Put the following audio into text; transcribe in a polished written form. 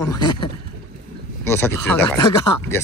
この辺。うわ、さっき釣れたから。歯型が。いや。